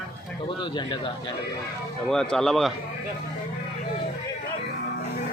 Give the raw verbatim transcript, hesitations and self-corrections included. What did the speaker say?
तो बघ तो झेंड्याचा झेंड्याचा. हे बघा, चालला बघा.